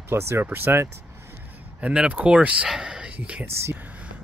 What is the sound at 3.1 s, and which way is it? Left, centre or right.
Speech, centre.